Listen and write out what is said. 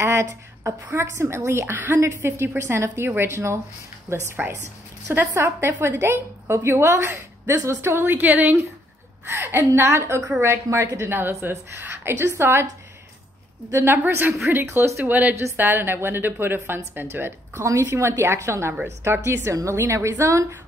at approximately 150% of the original list price. So that's up there for the day. Hope you're well. This was totally kidding and not a correct market analysis. I just thought the numbers are pretty close to what I just said, and I wanted to put a fun spin to it. Call me if you want the actual numbers. Talk to you soon. Melina Rizone,